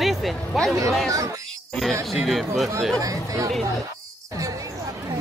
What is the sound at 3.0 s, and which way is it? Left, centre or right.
Speech, right.